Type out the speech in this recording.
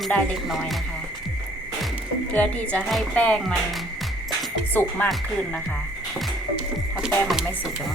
ได้เล็กน้อยนะคะ เพื่อที่จะให้แป้งมัน สุกมากขึ้นนะคะ ถ้าแป้งมันไม่สุกเดี๋ยว